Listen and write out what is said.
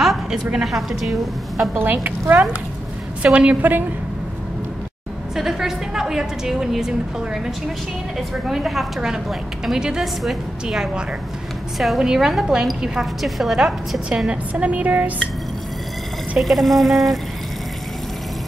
Up is we're gonna have to do a blank run. So when you're putting, so the first thing that we have to do when using the polarimetry machine is we're going to have to run a blank, and we do this with DI water. So when you run the blank, you have to fill it up to 10 centimeters. I'll take it a moment.